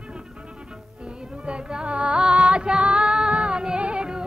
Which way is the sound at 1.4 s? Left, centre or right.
Centre.